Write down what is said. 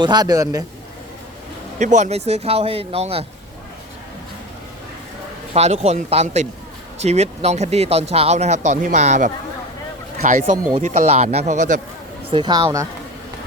ดูท่าเดินดิ พี่บวนไปซื้อข้าวให้น้องอ่ะ พาทุกคนตามติดชีวิตน้องแคดดี้ตอนเช้านะครับ ตอนที่มาแบบ ขายส้มหมูที่ตลาดนะเขาก็จะซื้อข้าวนะ